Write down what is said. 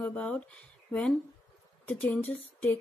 About when the changes take